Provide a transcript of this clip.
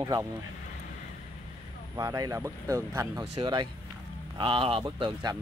Rồng. Và đây là bức tường thành hồi xưa đây. Bức tường thành.